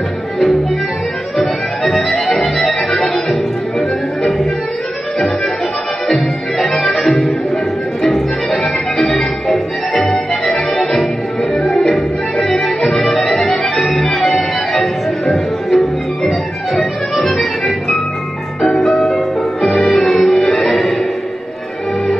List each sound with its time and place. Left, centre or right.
1.3 s music: centre
2.0 s accordion: centre
2.6 s music: centre
6.9 s music: centre
11.7 s music: centre
17.2 s music: centre
20.4 s music: left